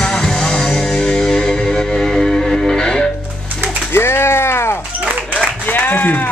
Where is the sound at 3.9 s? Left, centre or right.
Left.